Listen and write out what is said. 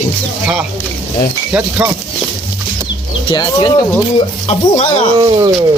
Ha. Tiq ghaq tiq kanr. Tiq ghaq tiq kanr. Aqbur nga-a.